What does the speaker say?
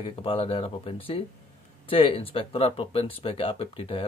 Kepala daerah provinsi. C. Inspektorat provinsi sebagai APIP di daerah.